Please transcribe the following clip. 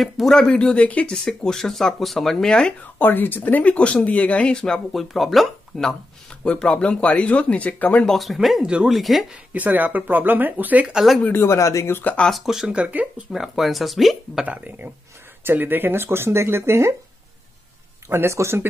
पूरा वीडियो देखिए जिससे क्वेश्चंस आपको समझ में आए और ये जितने भी क्वेश्चन दिए गए हैं इसमें आपको कोई प्रॉब्लम ना हो। कोई प्रॉब्लम क्वारीज हो तो नीचे कमेंट बॉक्स में हमें जरूर लिखें कि सर यहाँ पर प्रॉब्लम है, उसे एक अलग वीडियो बना देंगे, उसका आस्क क्वेश्चन करके उसमें आपको आंसर्स भी बता देंगे। चलिए देखें नेक्स्ट क्वेश्चन देख लेते हैं। और नेक्स्ट क्वेश्चन पे।